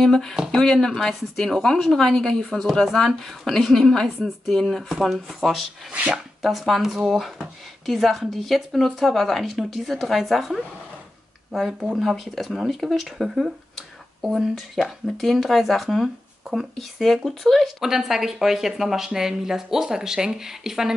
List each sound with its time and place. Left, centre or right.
0.0 s a woman's voice: centre
5.9 s speech: right
6.1 s speech: centre
12.0 s speech: centre
15.0 s speech: centre